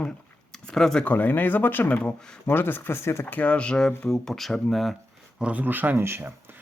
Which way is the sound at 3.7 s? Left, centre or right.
Centre.